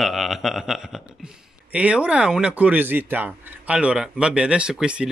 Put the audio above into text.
E ora una curiosità. Allora, vabbè, adesso questi